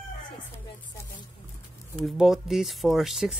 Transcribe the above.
617. We bought this for